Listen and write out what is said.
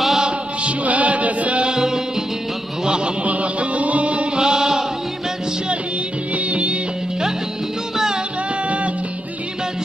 الشهداء ساروا أرواحهم مرحومة. اللي مات شهيد كأنه ما مات، اللي مات.